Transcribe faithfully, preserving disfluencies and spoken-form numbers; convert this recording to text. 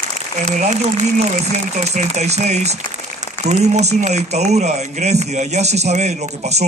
En el año mil novecientos treinta y seis tuvimos una dictadura en Grecia, ya se sabe lo que pasó.